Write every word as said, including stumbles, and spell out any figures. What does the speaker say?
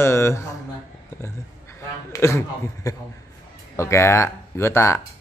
Hồng nè. Cam, hồng, hồng. Ok, good ạ.